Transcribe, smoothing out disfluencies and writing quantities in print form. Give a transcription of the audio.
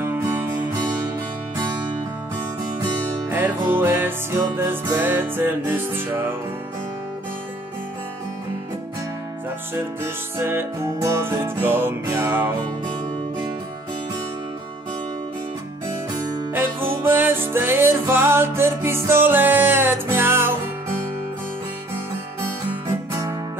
RWS, JSB, celny strzał. Zawsze w dyszce ułożyć go miał. FWB, Steyr, Walter pistolet miał.